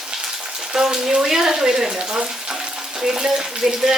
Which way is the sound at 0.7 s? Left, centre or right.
Centre.